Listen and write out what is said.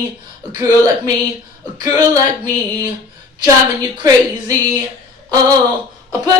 A girl like me, a girl like me, driving you crazy. Oh, but.